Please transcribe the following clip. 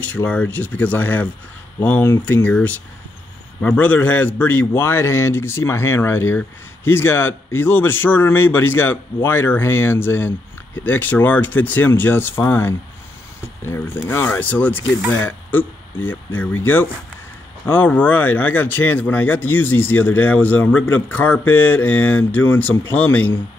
Extra large just because I have long fingers. My brother has pretty wide hands. You can see my hand right here. He's a little bit shorter than me, but he's got wider hands, and the extra large fits him just fine and everything. All right, so let's get that. Oop, yep, there we go. All right, I got a chance when I got to use these the other day. I was ripping up carpet and doing some plumbing.